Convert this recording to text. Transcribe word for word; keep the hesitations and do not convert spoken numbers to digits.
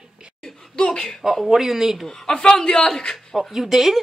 Donkey. Uh, what do you need, dude? I found the attic. Oh, you did?